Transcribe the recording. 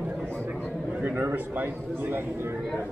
If you're nervous, Mike, go back there.